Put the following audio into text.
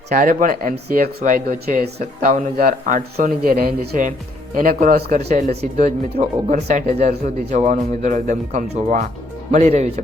જ્યારે પણ એમસીએક્સ વાયદો છે 57,800ની જે રેન્જ છે એને ક્રોસ કરશે એટલે સીધો જ મિત્રો 59,000 સુધી જવાનું મિત્રો દમખમ જોવા મળી રહ્યું છે.